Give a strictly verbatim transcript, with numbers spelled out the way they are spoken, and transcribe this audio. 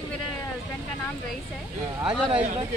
मेरे हस्बैंड का नाम रईस है। आ जा रईस।